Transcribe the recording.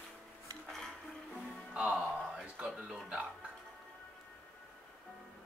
Ah, he's got the little duck.